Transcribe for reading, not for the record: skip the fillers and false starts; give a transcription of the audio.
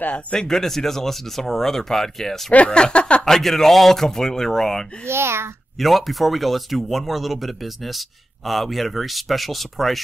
Thank goodness he doesn't listen to some of our other podcasts where I get it all completely wrong. Yeah. You know what? Before we go, let's do one more little bit of business. We had a very special surprise.